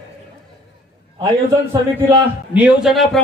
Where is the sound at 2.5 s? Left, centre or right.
Centre.